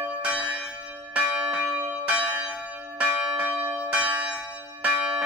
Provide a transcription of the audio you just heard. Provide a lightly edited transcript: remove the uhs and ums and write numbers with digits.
(no speech)